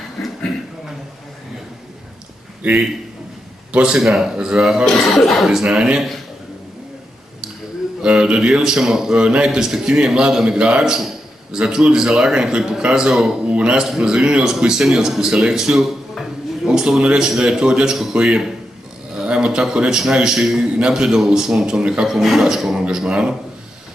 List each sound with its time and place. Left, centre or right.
3.7 s a man's voice: centre
4.0 s speech: centre
5.5 s a man's voice: centre
8.0 s a man's voice: centre
13.1 s speech: centre
13.5 s a man's voice: centre
22.1 s a man's voice: centre